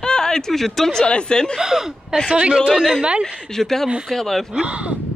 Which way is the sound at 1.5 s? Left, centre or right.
Centre.